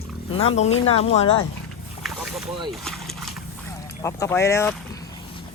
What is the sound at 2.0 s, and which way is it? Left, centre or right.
Boat, centre.